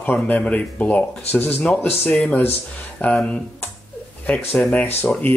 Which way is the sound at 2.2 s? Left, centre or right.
Centre.